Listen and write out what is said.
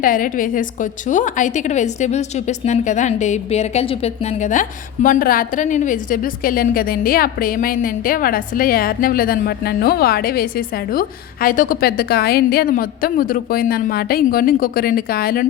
Direct వేసేసుకోవచ్చు. అయితే ఇక్కడ వెజిటేబుల్స్ చూపిస్తున్నాను కదా, అంటే బీరకాయలు చూపిస్తున్నాను కదా. మొన్న రాత్రి నేను వెజిటేబుల్స్కి వెళ్ళాను కదండి. అప్పుడు ఏమైందంటే వాడు అసలు ఏరనివ్వలేదనమాట నన్ను, వాడే వేసేసాడు. అయితే ఒక పెద్ద కాయ అండి, అది మొత్తం ముదిరిపోయిందనమాట. ఇంకొక 2 కాయలు.